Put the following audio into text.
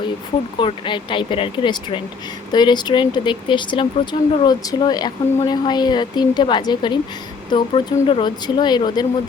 ওই food court টাইপের আর কি রেস্টুরেন্ট। তো এই রেস্টুরেন্ট দেখতে এসেছিলাম। প্রচণ্ড রোদ ছিল, এখন মনে হয় 3টে বাজে করিব। তো প্রচণ্ড রোদ ছিল, এই রোদের মধ্যে।